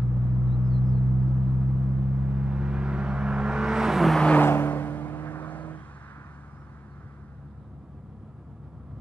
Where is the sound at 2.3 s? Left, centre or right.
Right; by 4.1 s centre.